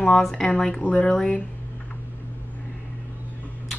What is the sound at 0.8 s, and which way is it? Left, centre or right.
Speech, left.